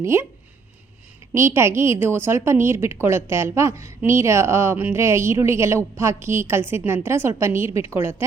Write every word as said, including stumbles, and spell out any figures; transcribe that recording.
ನೀಟಾಗಿ ಇದು ಸ್ವಲ್ಪ ನೀರು ಬಿಟ್ಕೊಳ್ಳುತ್ತೆ ಅಲ್ವಾ, ನೀರು ಅಂದರೆ ಈರುಳ್ಳಿಗೆಲ್ಲ ಉಪ್ಪು ಹಾಕಿ ಕಲಸಿದ ನಂತರ ಸ್ವಲ್ಪ ನೀರು ಬಿಟ್ಕೊಳ್ಳುತ್ತೆ.